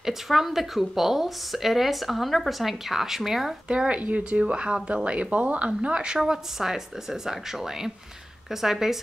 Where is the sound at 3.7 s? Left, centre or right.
Right.